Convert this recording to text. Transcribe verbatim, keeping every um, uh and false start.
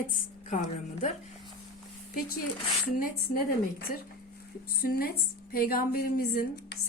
Kavramıdır. Peki sünnet ne demektir? Sünnet, Peygamberimizin